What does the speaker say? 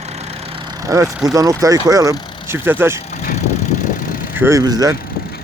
Evet, burada noktayı koyalım. Çiftetaş köyümüzden.